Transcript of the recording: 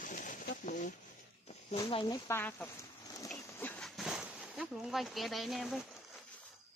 จักหนู หลงไว้ในป่าครับ จักหลงไว้แกใดแน่เว้ย